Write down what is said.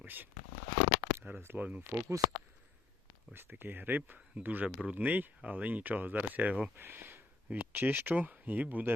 Ось. Зараз ловимо фокус. Ось такий гриб. Дуже брудний, але нічого. Зараз я його відчищу і буде.